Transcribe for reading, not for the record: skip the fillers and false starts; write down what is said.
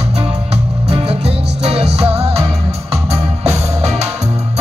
If you can't stay aside.